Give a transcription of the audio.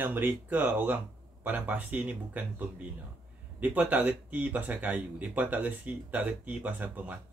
Mereka orang padang pasir ni bukan pembina. Depa tak reti pasal kayu, depa tak reti pasal permata.